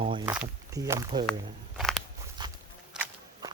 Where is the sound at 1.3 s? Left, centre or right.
Centre.